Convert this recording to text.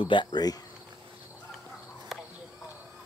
Battery.